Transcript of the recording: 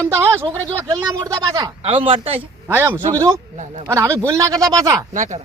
રમતા હો, છોકરા જેવા ખેલ ના મોડતા પાછા. હવે મળતા છે. હા, એમ શું કીધું? ના ના. અને હવે ભૂલ ના કરતા પાછા. ના કરો.